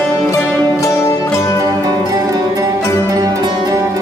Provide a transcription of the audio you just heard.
(no speech)